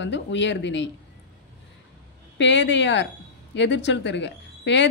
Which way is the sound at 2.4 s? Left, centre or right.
Left.